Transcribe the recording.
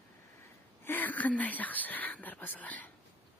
Кандай жакшы дарбазалар.